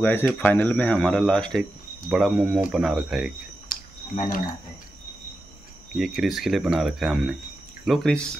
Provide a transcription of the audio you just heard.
Guys final में हमारा last एक बड़ा मोमो बना रखा है एक। मैंने बनाया है। ये क्रिस के लिए बना रखा है हमने। लो क्रिस।